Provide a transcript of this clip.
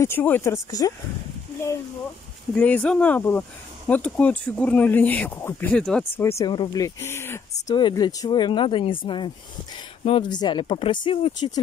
Для чего это, расскажи? Для ИЗО. Для ИЗО надо было. Вот такую вот фигурную линейку купили, 28 рублей. Стоит, для чего им надо, не знаю. Но вот взяли. Попросил учитель.